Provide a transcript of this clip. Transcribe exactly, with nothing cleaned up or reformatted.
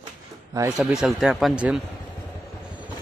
भाई सभी चलते हैं अपन जिम।